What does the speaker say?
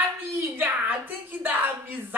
Amiga, tem que dar amizade.